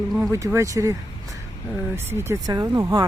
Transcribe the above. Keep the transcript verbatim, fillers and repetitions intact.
Мабуть, ввечері е, світяться, ну, гарно.